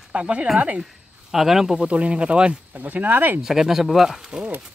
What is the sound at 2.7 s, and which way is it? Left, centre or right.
Speech, right.